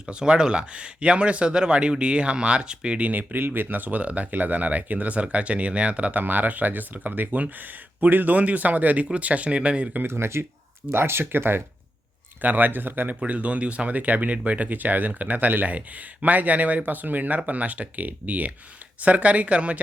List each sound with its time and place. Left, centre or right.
0.0 s speech: centre
3.1 s speech: right
10.1 s speech: right
12.4 s speech: right
13.1 s speech: right